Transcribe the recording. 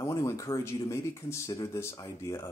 I want to encourage you to maybe consider this idea of